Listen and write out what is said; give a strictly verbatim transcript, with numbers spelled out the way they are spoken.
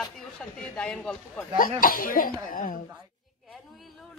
ওর সাথে দায়ান গল্প করে। কেন এলো?